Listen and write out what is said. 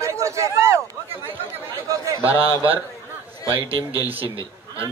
బరాబర్ పై టీం గెలిచింది.